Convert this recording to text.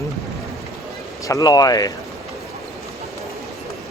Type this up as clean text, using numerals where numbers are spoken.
ชั้นลอย